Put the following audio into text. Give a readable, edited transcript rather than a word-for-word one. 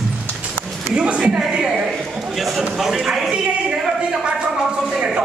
You must be an IT guy, right? Yes, sir. How did IT guys never think apart from outsourcing at all.